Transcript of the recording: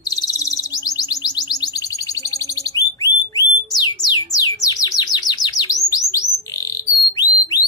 (no speech)